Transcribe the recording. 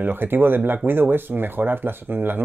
El objetivo de Black Widow es mejorar las